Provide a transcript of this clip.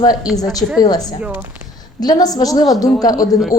І зачепилася. Для нас важлива думка один.